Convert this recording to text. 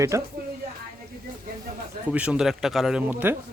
এটা খুবই সুন্দর একটা কালারের মধ্যে।